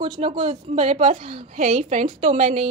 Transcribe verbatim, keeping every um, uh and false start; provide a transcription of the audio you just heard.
कुछ ना कुछ मेरे पास है ही फ्रेंड्स, तो मैं नहीं।